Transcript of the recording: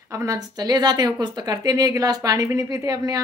अपना चले जाते हैं, कुछ तो करते नहीं, एक गिलास पानी भी नहीं पीते अपने।